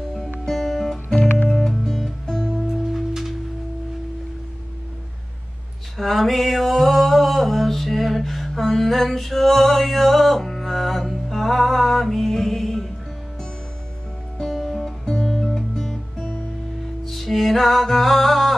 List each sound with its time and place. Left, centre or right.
0.5 s guitar: centre
1.7 s music: centre
2.2 s music: centre
2.8 s music: centre
5.9 s a sound: centre
14.4 s music: centre